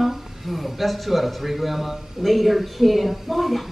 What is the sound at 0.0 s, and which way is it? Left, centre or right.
A man's voice, centre.